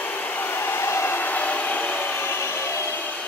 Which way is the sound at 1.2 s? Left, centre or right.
Left.